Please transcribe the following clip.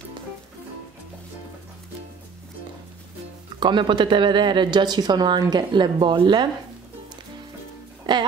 Come potete vedere già ci sono anche le bolle. E